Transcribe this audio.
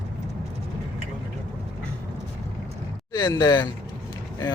இந்த.